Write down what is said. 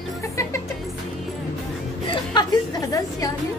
Ayush दादा सियानी।